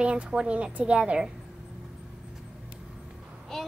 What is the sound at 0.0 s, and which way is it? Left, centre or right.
A woman's voice, right.